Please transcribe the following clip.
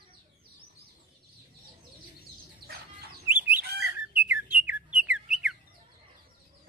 (no speech)